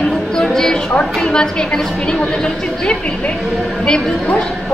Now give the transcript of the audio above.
গুপ্তর যে short film আজকে এখানে স্ক্রিনিং হতে চলেছে, যে ফিল্মে দেবদূত ঘোষ।